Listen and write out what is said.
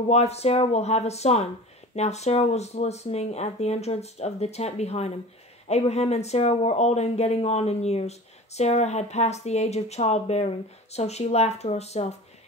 Wife Sarah will have a son. Now Sarah was listening at the entrance of the tent behind him. Abraham and Sarah were old and getting on in years. Sarah had passed the age of childbearing, so she laughed to herself.